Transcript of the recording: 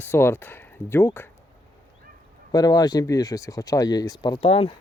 Сорт Дюк в переважній більшості, хоча є і Спартан.